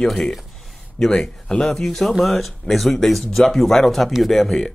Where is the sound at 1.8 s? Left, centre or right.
Centre.